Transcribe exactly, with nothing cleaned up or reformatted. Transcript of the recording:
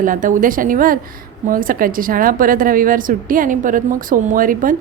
आता उद्या शनिवार, मग सकाळची शाळा, परत रविवार सुट्टी आणि परत मग सोमवारी पण.